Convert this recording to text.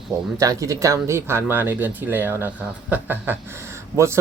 ผมจากกิจกรรมที่ผ่านมาในเดือนที่แล้วนะครับ บท